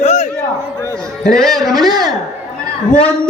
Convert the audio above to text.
ರೇ ರಮಣಿ, ಒಂದು.